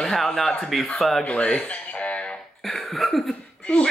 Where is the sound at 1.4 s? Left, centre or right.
Left.